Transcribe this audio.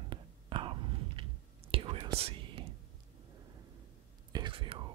You will see if you.